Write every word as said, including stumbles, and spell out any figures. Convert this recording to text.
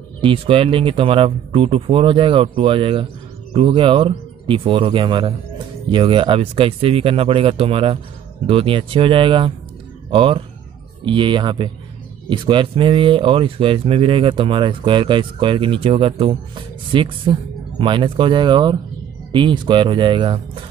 T square लेंगे तो हमारा to to four हो जाएगा और टू आ जाएगा, टू हो गया और टी फोर हो गया हमारा, ये हो गया। अब इसका इससे भी करना पड़ेगा तो हमारा दो तीन अच्छे हो जाएगा और ये यहाँ पे स्क्वायर्स में भी है और स्क्वायर्स में भी रहेगा तो हमारा स्क्वायर का स्क्वायर के नीचे होगा तो सिक्स माइनस का हो जाएगा और टी स्क्वायर हो जाएगा।